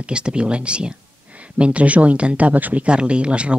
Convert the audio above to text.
Aquesta violència, mentre jo intentava explicar-li les raons.